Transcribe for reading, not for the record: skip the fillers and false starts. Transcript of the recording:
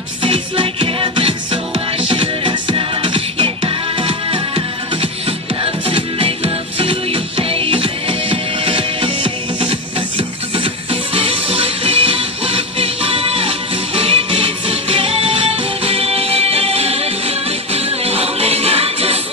Tastes like heaven, so why should I stop? Yeah, I love to make love to you, baby. This would be a perfect world. We'd be together then. Only got just.